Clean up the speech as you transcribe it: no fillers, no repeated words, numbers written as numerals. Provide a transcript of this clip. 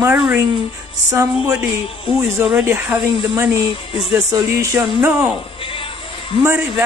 Marrying somebody who is already having the money is the solution. No. Marry.